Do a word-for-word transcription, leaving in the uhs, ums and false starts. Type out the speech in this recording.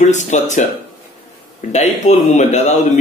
Structure, dipole moment, அதாவது.